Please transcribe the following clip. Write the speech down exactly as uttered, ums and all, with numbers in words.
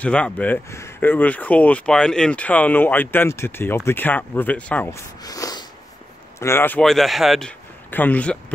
To that bit, it was caused by an internal identity of the cat with itself. And that's why the head comes.